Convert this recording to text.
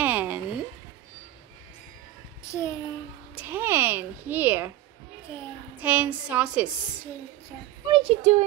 10. 10 here. 10 sauces. What are you doing?